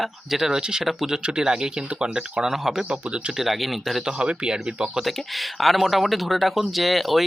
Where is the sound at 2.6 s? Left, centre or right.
Centre.